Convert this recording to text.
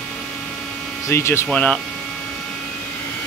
Z just went up.